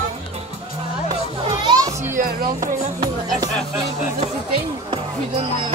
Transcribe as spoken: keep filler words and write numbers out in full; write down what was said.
Si euh, l'enfant arrive à souffler, que ça s'éteigne, je lui donne.